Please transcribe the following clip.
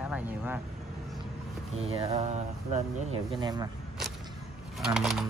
Khá là nhiều ha. Thì lên giới thiệu cho anh em mà.